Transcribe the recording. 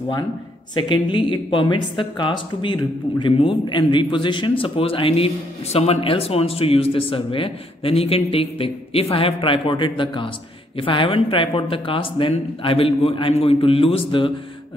One. Secondly, it permits the cast to be removed and repositioned. Suppose I need someone else wants to use this surveyor, then he can take the, if I have tripoded the cast. If I haven't tripoded the cast, then I'm going to lose the